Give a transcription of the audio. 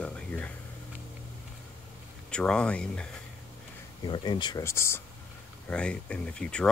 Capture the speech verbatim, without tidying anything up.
So you're drawing your interests, right? And if you draw